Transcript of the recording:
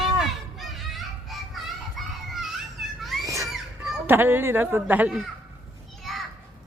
난리 났어, 난리.